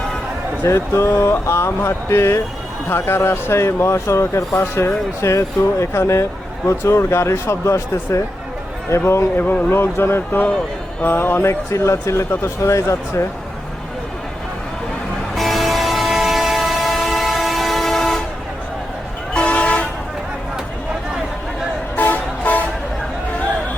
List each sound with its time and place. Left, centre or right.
0.6 s speech: left
9.4 s speech: left
11.7 s speech: left
15.4 s train: centre
19.3 s toot: centre
21.9 s toot: left